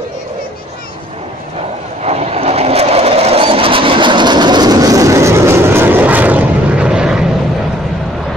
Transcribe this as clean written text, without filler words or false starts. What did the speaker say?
(no speech)